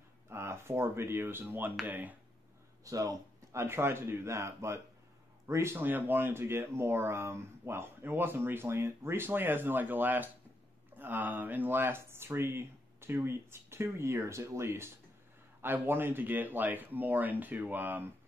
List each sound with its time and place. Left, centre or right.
0.3 s speech: right
2.8 s speech: right
3.6 s speech: right
5.8 s speech: right
15.6 s speech: right